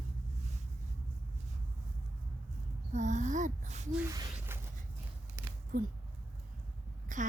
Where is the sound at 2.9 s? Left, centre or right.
Right.